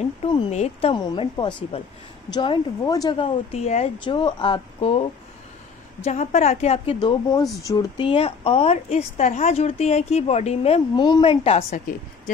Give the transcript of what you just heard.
To make the movement possible. Joint वो जगह होती है जो आपको, जहाँ पर आके आपकी दो बोन्स जुड़ती हैं और इस तरह जुड़ती हैं कि बॉडी में मूवमेंट आ सके।